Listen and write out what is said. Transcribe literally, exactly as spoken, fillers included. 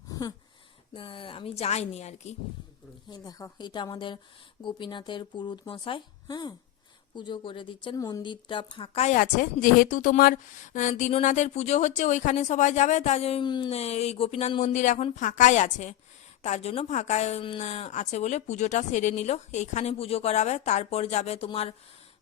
আমি যাইনি আর কি। এই দেখো, এটা আমাদের গোপীনাথের পুরুত মশাই, হ্যাঁ, পুজো করে দিচ্ছেন। মন্দিরটা ফাঁকাই আছে, যেহেতু তোমার দীননাথের পুজো হচ্ছে, ওইখানে সবাই যাবে, তাই এই গোপীনাথ মন্দির এখন ফাঁকাই আছে, তার জন্য ফাঁকায় আছে বলে পুজোটা সেরে নিল। এইখানে পুজো করাবে, তারপর যাবে তোমার।